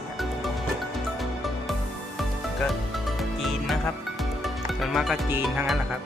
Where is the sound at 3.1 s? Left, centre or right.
Centre.